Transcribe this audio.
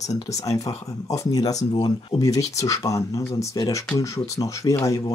Sind, das einfach offen gelassen worden, um Gewicht zu sparen. Ne? Sonst wäre der Spulenschutz noch schwerer geworden.